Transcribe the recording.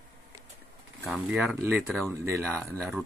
Cambiar letra de la ruta.